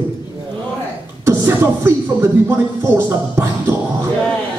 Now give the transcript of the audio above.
To set her free from the demonic force that bind her.